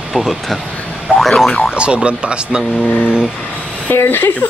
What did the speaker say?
Puta. Parang sobrang taas ng Hairline.